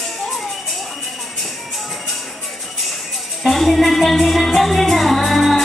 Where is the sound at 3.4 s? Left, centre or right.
Centre.